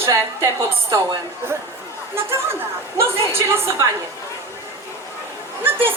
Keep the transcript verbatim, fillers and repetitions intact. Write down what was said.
Że te pod stołem. No to ona. No zróbcie losowanie. No to jest.